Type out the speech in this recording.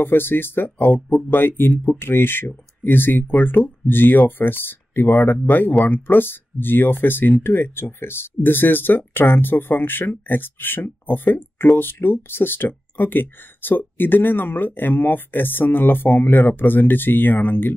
Of S is the output by input ratio is equal to G of S divided by 1 plus G of S into H of S. This is the transfer function expression of a closed loop system. Okay, so ഇതിനെ നമ്മൾ M of S എന്നുള്ള ഫോമിൽ represent ചെയ്യുകയാണെങ്കിൽ